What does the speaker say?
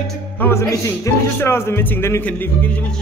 How was the meeting? Can you just tell us the meeting, then you can leave.